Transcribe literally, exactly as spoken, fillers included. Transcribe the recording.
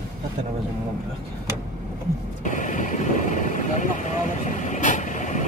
حتى أنا لازم.